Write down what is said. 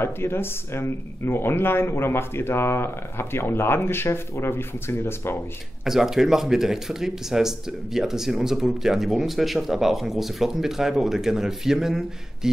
Ihr das? Nur online oder habt ihr auch ein Ladengeschäft oder wie funktioniert das bei euch? Also aktuell machen wir Direktvertrieb, das heißt, wir adressieren unsere Produkte an die Wohnungswirtschaft, aber auch an große Flottenbetreiber oder generell Firmen, die